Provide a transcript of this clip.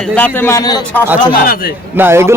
যাতে মানে আচ্ছা। আছে। না, এগুলো।